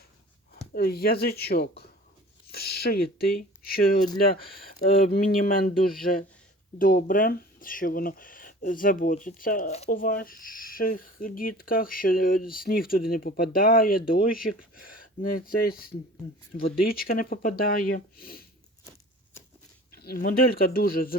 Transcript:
Язичок вшитий, що для мінімен дуже добре, що воно заботиться о ваших дітках, що сніг туди не попадає, дощик не цей, водичка не попадає. Моделька дуже